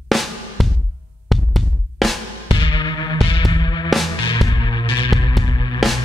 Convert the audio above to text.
(no speech)